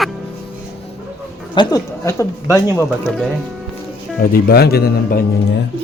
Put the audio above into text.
Ito, banyo mo ba ito, be? O, di ba? Ganun ang banyo niya.